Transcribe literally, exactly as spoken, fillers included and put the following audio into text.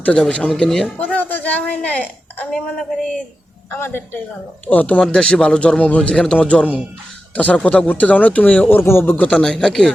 ঘুরতে যাবে স্বামীকে নিয়ে? কোথাও তো যাওয়া হয় নাই, আমি মনে করি আমাদেরটাই ভালো। ও, তোমার দেশে ভালো, জন্মভূমি যেখানে তোমার জন্ম। তাছাড়া কোথাও ঘুরতে যাও না তুমি, ওরকম অভিজ্ঞতা নাই নাকি?